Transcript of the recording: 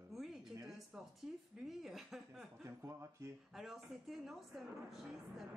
Oui, qui est un sportif, lui. Qui est un coureur à pied. Alors c'était, non, c'est un planchiste.